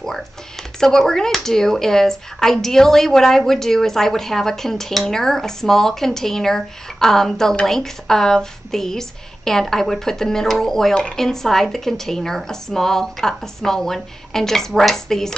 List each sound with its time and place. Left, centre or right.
0.7 s a woman's voice: centre